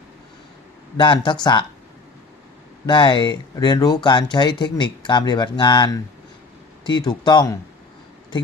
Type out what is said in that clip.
ด้านทักษะ ได้เรียนรู้การใช้เทคนิคการปฏิบัติงานที่ถูกต้อง